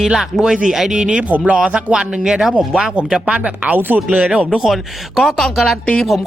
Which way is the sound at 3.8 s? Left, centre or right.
Right.